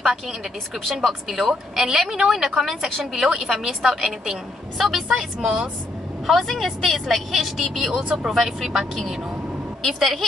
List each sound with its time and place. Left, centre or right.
1.0 s a woman's voice: centre
6.2 s a woman's voice: centre
8.0 s speech: right
8.3 s a woman's voice: centre